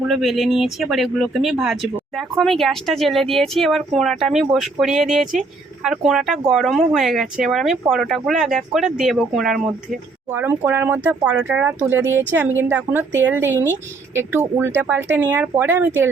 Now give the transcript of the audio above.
বেলে নিয়েছি, এবার এগুলোকে আমি ভাজবো। দেখো আমি গ্যাসটা জ্বেলে দিয়েছি, এবার কোঁড়াটা আমি বস করিয়ে দিয়েছি, আর কোঁড়াটা গরমও হয়ে গেছে। এবার আমি পরোটাগুলো এক এক করে দেবো কোঁড়ার মধ্যে। গরম কোঁড়ার মধ্যে পরোটাটা তুলে দিয়েছি। আমি কিন্তু এখনও তেল দিইনি, একটু উল্টে পাল্টে নেওয়ার পরে আমি তেল।